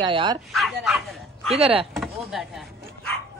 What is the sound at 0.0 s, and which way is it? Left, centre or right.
Speech, centre.